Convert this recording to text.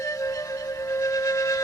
(no speech)